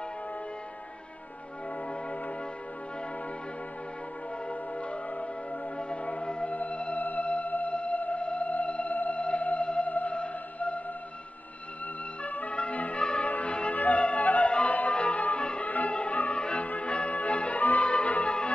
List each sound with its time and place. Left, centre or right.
4.5 s music: left
10.1 s music: left
12.2 s music: left
16.6 s music: left
17.8 s music: left